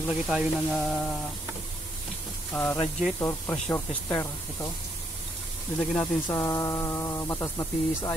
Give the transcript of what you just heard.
Lagay tayo ng radiator pressure tester. Ito. Nilagay natin sa mataas na PSI.